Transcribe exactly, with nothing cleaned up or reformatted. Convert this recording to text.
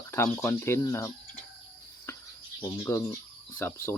ทำคอนเทนต์นะครับ ผมก็ สับสน